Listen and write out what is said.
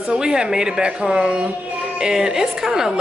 So we have made it back home, and it's kind of